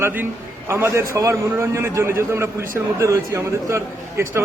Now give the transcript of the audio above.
সারাদিন আমাদের সবার মনোরঞ্জনের জন্য, যেহেতু আমরা পুলিশের মধ্যে রয়েছি, আমাদের তো আর এক্সট্রা।